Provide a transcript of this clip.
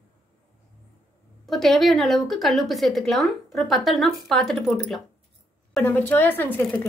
இப்போ தேவையான அளவுக்கு கல்லுப்பு சேர்த்துக்கலாம். அப்புறம் பத்தலைனா பார்த்துட்டு போட்டுக்கலாம். இப்போ நம்ம சோயா சாங் சேர்த்துக்கலாம்.